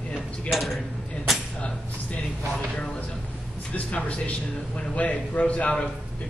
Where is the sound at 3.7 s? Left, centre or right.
Left.